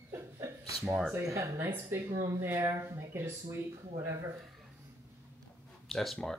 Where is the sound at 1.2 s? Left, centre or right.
Right.